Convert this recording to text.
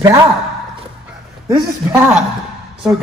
Bad. This is bad. So.